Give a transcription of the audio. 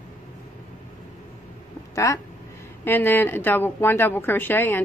Like that. And then one double crochet and